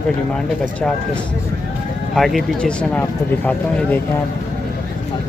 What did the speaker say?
Demand है। बच्चा आपके आगे पीछे से मैं आपको दिखाता हूँ, ये देखें आप।